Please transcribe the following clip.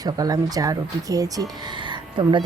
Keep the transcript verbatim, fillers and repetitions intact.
সকালে আমি চা রুটি খেয়েছি। তোমরা।